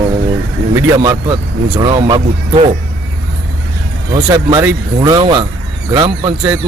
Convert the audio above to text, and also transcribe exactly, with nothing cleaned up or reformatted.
Media મારફત હું જણાવવા માગું તો હવે સાહેબ, મારી ભુણાવા ગ્રામ પંચાયતમાં.